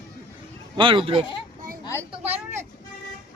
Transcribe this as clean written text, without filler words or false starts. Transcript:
હા રુદ્ર. હાલ તો મારું નથી.